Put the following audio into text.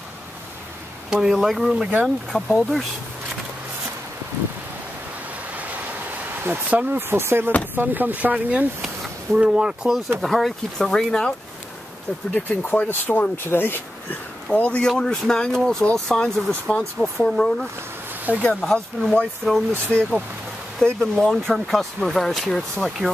Plenty of legroom again, cup holders. That sunroof will say let the sun come shining in. We're going to want to close it in a hurry, keep the rain out. They're predicting quite a storm today. All the owner's manuals, all signs of responsible former owner. And again, the husband and wife that own this vehicle, they've been long-term customer of ours here at Select Euro.